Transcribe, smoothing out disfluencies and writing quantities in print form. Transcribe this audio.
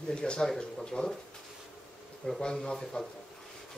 Él ya sabe que es un controlador, con lo cual no hace falta.